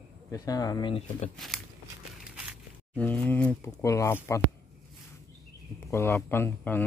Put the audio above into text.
Biasanya rame ini sobat. Ini pukul 8. Pukul 8 karena.